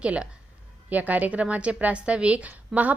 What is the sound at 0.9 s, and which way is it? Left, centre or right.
A woman's voice, right.